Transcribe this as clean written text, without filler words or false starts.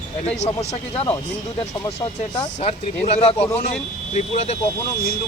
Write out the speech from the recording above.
এটাই সমস্যা কি জানো? হিন্দুদের সমস্যা হচ্ছে এটা। স্যার, হিন্দুরা কোনোদিন ত্রিপুরাতে কখনো হিন্দু।